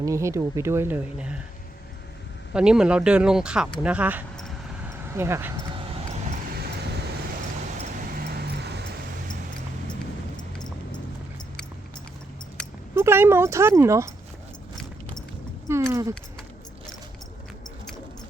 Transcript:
นี้ให้ดูไปด้วยเลยนะคะ ตอนนี้เหมือนเราเดินลงเขานะคะ เนี่ยค่ะ Look like mountain เนาะ